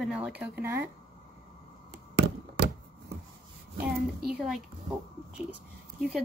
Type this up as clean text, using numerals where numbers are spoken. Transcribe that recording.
Vanilla coconut. And you could like, oh jeez, you could.